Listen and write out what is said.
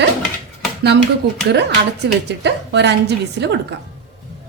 നമുക്ക് കുക്കർ അടച്ച് വെച്ചിട്ട് ഒരു 5 വിസിൽ കൊടുക്കാം.